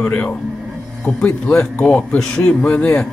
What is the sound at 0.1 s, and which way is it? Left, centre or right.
Speech, left.